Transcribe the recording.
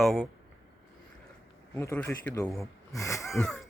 Ну, трошечки довго.